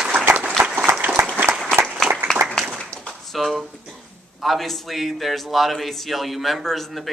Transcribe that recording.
So obviously there's a lot of ACLU members in the